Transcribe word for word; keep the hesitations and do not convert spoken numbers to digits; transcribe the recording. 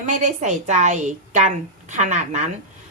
ไม่ได้ใส่ใจกันขนาดนั้น